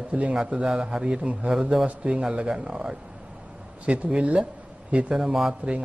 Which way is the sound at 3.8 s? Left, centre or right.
Right.